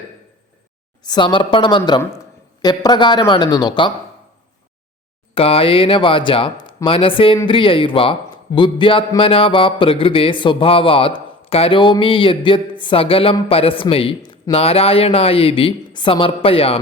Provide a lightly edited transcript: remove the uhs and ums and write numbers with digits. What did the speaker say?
സമർപ്പണ മന്ത്രം എപ്രകാരമാണെന്ന് നോക്കാം. കായേന വാച മനസേന്ദ്രിയൈർവാ ബുദ്ധ്യാത്മനാ വാ പ്രകൃതേ സ്വഭാവാത് കരോമി യദ്യത് സകലം പരസ്മൈ നാരായണായേതി സമർപ്പയാമി.